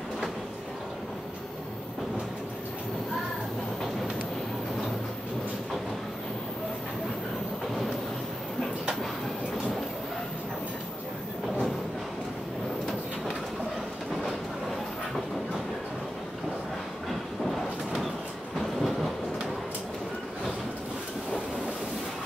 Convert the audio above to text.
(no speech)